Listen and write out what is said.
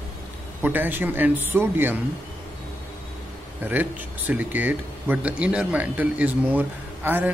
Potassium and sodium rich silicate, but the inner mantle is more iron.